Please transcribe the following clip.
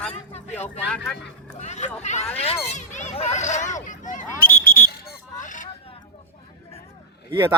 เดี๋ยวขวาครับ เดี๋ยวขวาแล้ว เฮีย